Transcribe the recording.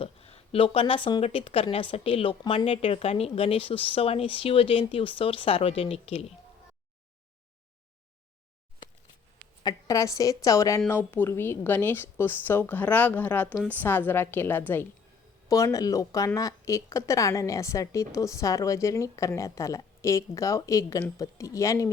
लोकांना संघटित करण्यासाठी लोकमान्य टिळकांनी गणेशोत्सव आणि शिवजयंती उत्सव सार्वजनिक केले. 1894 पूर्वी गणेश उत्सव घराघरातून साजरा केला जाई, पण लोकांना एकत्र आणण्यासाठी तो सार्वजनिक करण्यात आला. एक गाव एक गणपती या निमित्ताने.